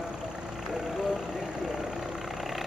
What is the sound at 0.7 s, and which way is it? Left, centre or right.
Vehicle, centre.